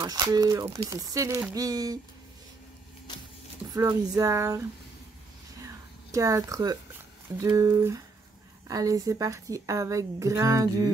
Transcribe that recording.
En plus, c'est Célébi. Florizarre. 4, 2. Allez, c'est parti avec Grindu.